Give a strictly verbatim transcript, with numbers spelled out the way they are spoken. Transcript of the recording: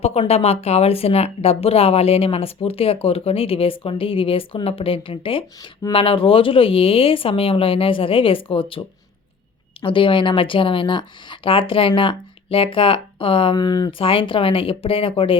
తప్పకుండా మాకు కావాల్సిన డబ్బు రావాలి అని మనస్ఫూర్తిగా కోరుకొని ఇది వేసుకోండి. ఇది వేసుకున్నప్పుడు ఏంటంటే మన రోజులో ఏ సమయంలో అయినా సరే వేసుకోవచ్చు. ఉదయం అయినా, మధ్యాహ్నం అయినా, రాత్రి అయినా, లేక సాయంత్రం అయినా ఎప్పుడైనా కూడా.